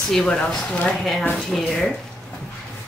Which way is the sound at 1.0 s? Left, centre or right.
Centre.